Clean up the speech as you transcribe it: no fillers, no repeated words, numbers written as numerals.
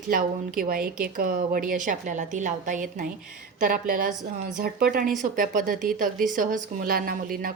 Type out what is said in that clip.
लावून किंवा एक एक वडी अशी आपल्याला ती लावता येत नाही. तर आपल्याला झटपट आणि सोप्या पद्धतीत अगदी सहज मुलांना मुलींना.